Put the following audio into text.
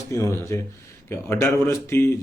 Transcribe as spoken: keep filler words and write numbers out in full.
હશે કે અઢાર વર્ષથી.